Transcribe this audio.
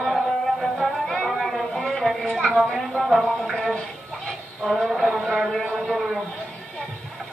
A todas las personas se pongan de pie, ya que en este momento vamos a hacer honores a nuestra bandera nacional.